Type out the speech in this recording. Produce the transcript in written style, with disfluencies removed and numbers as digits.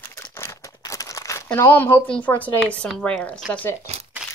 And all I'm hoping for today is some rares. That's it.